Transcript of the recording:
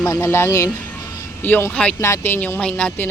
Manalangin. Yung heart natin, yung mind natin.